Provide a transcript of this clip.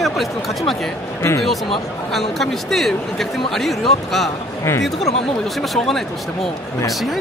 やっぱりその勝ち負けの要素も加味して逆転もあり得るよとかっていうところは、まあもう予選はしょうがないとしても、試合。